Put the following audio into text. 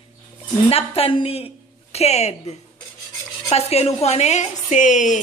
N ap tann li kèd. Paske nou konnen se.